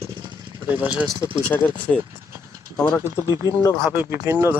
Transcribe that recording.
আর এই পাশে হচ্ছে পুঁইশাকের ক্ষেত। আমরা কিন্তু বিভিন্নভাবে বিভিন্ন।